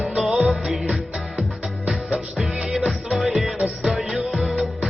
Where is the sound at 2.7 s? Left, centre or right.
Centre.